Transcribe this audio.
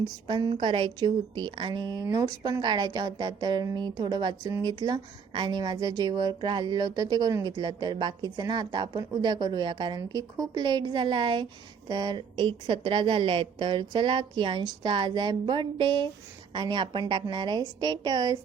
पण करायची होती आणि नोट्स पण काढायच्या होत्या. तर मी थोडं वाचून घेतलं आणि माझं जे वर्क राहिलेलं होतं ते करून घेतलं. तर बाकीचं ना आता आपण उद्या करूया, कारण की खूप लेट झाला आहे. तर 1:17 झाले आहेत. तर चला, कियांशचा आज आहे बर्थडे आणि आपण टाकणार आहे स्टेटस.